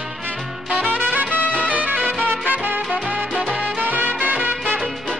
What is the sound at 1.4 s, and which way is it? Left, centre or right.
Music, left.